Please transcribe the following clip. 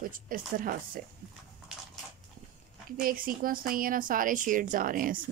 कुछ इस तरह से, क्योंकि एक सीक्वेंस नहीं है ना, सारे शेड्स आ रहे हैं इसमें।